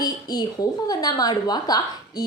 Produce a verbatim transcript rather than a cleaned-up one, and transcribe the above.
ಈ ಹೋಮವನ್ನ ಮಾಡುವಾಗ ಈ.